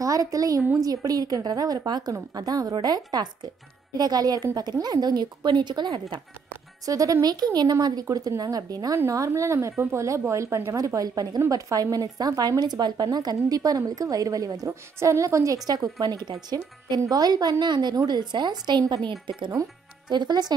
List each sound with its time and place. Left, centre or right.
0.0 s a woman's voice: right
6.9 s a woman's voice: right
10.9 s a woman's voice: right
20.1 s speech: right